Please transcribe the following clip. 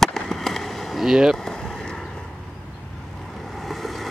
Yep.